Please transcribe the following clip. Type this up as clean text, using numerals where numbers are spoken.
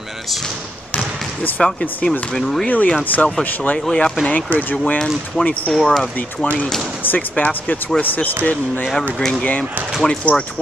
Minutes. This Falcons team has been really unselfish lately. Up in Anchorage, a win. 24 of the 26 baskets were assisted in the Evergreen game. 24 of